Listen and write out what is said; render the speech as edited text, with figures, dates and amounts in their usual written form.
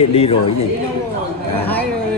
Đi rồi gì?